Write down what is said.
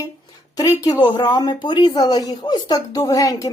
3 кілограми, порізала їх ось так довгенькими.